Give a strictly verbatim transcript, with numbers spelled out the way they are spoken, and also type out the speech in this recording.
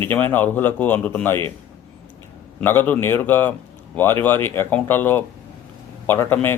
నిజమైన అర్హులకు అందుతున్నాయి. నగదు నేరుగా వారి వారి అకౌంట్లలో పడటమే.